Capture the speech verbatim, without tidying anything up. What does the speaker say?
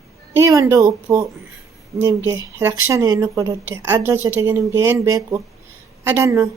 ಈ ಒಂದು ಉಪ್ಪು ನಿಮಗೆ ರಕ್ಷಣೆಯನ್ನು ಕೊಡುತ್ತೆ. ಅದರ ಜೊತೆಗೆ ನಿಮಗೆ ಏನು ಬೇಕು ಅದನ್ನು.